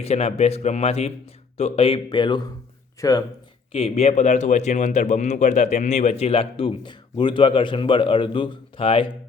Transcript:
પરીક્ષાના અભ્યાસક્રમમાંથી. તો અહીં પહેલું છે કે બે પદાર્થો વચ્ચેનું અંતર બમણું કરતાં તેમની વચ્ચે લાગતું ગુરુત્વાકર્ષણ બળ અડધું થાય.